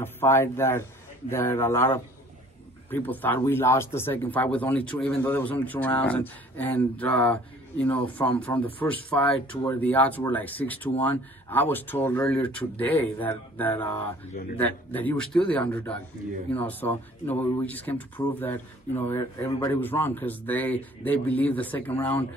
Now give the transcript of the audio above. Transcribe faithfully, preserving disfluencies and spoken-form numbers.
A fight that that a lot of people thought we lost the second fight with only two, even though there was only two rounds, and and uh, you know from from the first fight to where the odds were like six to one. I was told earlier today that that uh, that that you were still the underdog. Yeah. You know, so you know we just came to prove that you know e- everybody was wrong because they they believed the second round.